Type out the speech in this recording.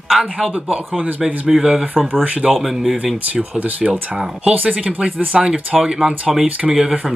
And Helbert Bockhorn has made his move over from Borussia Dortmund, moving to Huddersfield Town. Hull City completed the signing of target man Tom Eaves, coming over from